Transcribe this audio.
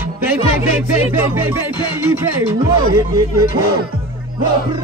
Vem, vem, vem, vem, vem, vem, vem, vem e vem. Uou, uou, uou.